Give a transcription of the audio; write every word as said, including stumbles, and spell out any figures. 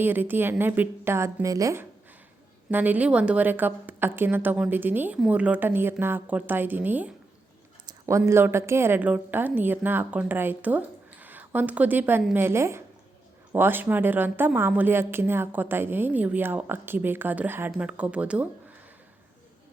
ಈ ರೀತಿ ಎಣ್ಣೆ ಬಿಟ್ಟಾದಮೇಲೆ ನಾನಿಲ್ಲಿ ಒಂದೂವರೆ ಕಪ್ ಅಕ್ಕಿನ ತೊಗೊಂಡಿದ್ದೀನಿ. ಮೂರು ಲೋಟ ನೀರನ್ನ ಹಾಕ್ಕೊಳ್ತಾ ಇದ್ದೀನಿ. ಒಂದು ಲೋಟಕ್ಕೆ ಎರಡು ಲೋಟ ನೀರನ್ನ ಹಾಕ್ಕೊಂಡ್ರೆ ಆಯಿತು. ಒಂದು ಕುದಿ ಬಂದಮೇಲೆ ವಾಶ್ ಮಾಡಿರೋಂಥ ಮಾಮೂಲಿ ಅಕ್ಕಿನೇ ಹಾಕ್ಕೋತಾ ಇದ್ದೀನಿ. ನೀವು ಯಾವ ಅಕ್ಕಿ ಬೇಕಾದರೂ ಆ್ಯಡ್ ಮಾಡ್ಕೋಬೋದು.